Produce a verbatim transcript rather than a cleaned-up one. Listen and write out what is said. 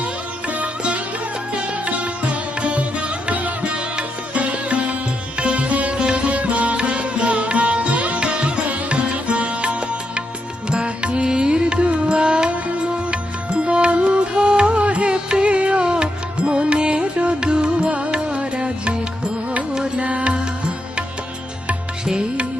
বাহির দুয়ার মোর বন্ধ হে প্রিয়, মনের দুয়ার আজি খোলা। সেই।